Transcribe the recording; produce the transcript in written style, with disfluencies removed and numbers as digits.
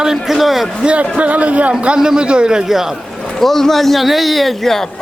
Yarım kilo bir ekmek alacağım, karnımı doyuracağım. Olmayınca ne yiyeceğim?